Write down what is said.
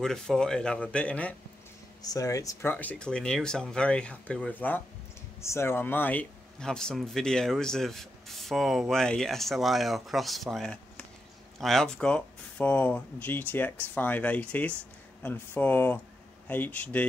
Would have thought it'd have a bit in it. So it's practically new, so I'm very happy with that. So I might have some videos of 4-way SLI or Crossfire. I have got 4 GTX 580s and 4 HD.